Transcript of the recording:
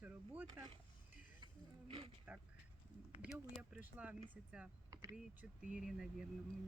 Робота. Ну, так, в йогу я прийшла місяця 3-4, навірно. Мені.